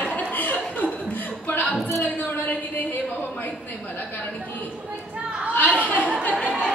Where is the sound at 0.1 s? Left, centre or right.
Left.